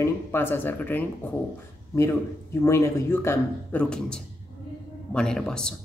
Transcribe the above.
Training, 5000को training, ओहो मेरो यो महिनाको यो काम रोकिन्छ भनेर बस्छ।